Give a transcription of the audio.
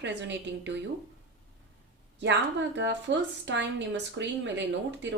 Resonating to you. ಯಾವಾಗ first time ನಿಮ್ಮ screen ಮೇಲೆ ನೋಡ್ತಿರೋ.